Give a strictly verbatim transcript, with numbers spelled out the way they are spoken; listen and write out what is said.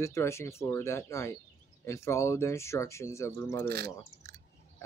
The threshing floor that night and followed the instructions of her mother-in-law.